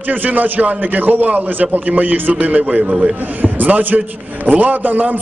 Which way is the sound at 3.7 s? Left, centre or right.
Right.